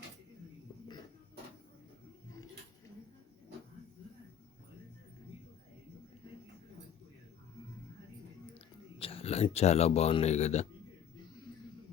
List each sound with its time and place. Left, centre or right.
8.5 s speech: left